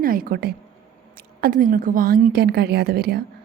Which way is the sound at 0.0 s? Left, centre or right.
Right.